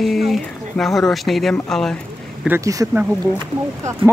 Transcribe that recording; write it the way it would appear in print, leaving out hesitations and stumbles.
Nahoru až nejdem, ale kdo ti set na hubu? Moucha.